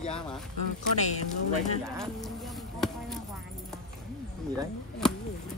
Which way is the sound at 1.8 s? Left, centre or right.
Centre.